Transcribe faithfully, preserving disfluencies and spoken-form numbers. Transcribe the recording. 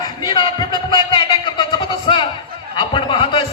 नीना पिंपळे पुन्हा एकदा अटॅक करतो जबरदस्त. आपण पाहतोय.